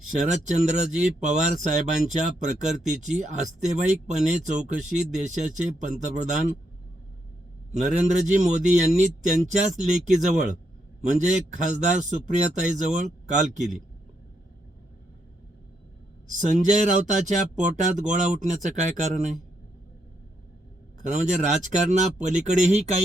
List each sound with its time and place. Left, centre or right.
0.3 s speech: right
7.8 s speech: right
16.4 s speech: right
21.0 s speech: right